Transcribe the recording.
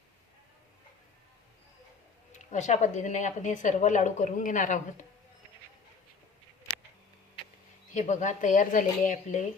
अशा पद्धतीने आपण हे सर्व लाडू करून घेणार आहोत. हे बघा, तयार झालेले आहे आपले.